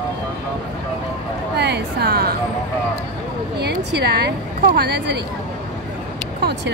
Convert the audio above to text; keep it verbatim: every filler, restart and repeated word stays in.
戴上，连起来，扣环在这里，扣起来。